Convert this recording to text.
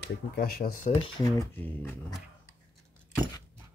Tem que encaixar certinho aqui.